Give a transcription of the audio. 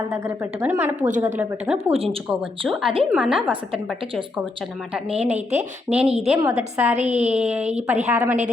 దగ్గర పెట్టుకొని మన పూజ గదిలో పెట్టుకొని పూజించుకోవచ్చు. అది మన వసతిని బట్టి చేసుకోవచ్చు అన్నమాట. నేను ఇదే మొదటిసారి ఈ పరిహారం అనేది.